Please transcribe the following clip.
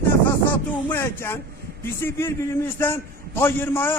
Fesat umu eken, bizi birbirimizden ayırmaya.